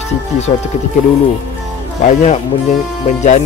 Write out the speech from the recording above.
City suatu ketika dulu. Banyak menjana.